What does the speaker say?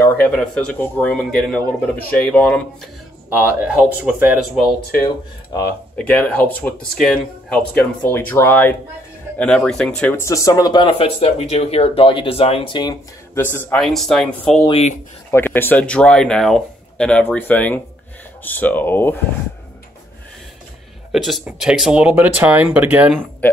Are having a physical groom and getting a little bit of a shave on them. It helps with that as well too. Again, it helps with the skin, helps get them fully dried and everything too. It's just some of the benefits that we do here at Doggie Design Team. This is Einstyne fully, like I said, dry now and everything. So it just takes a little bit of time, but again,